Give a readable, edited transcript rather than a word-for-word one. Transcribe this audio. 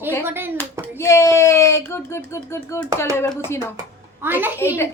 এই কটাই। ইয়ে, good good good good good. চলো এবার গুছিয়ে নাও। অনেক।